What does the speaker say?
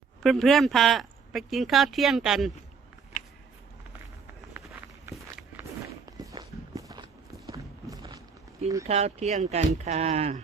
เพื่อนๆพาไปกินข้าวเที่ยงกัน กินข้าวเที่ยงกันค่ะ